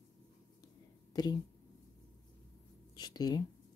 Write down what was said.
3, 4.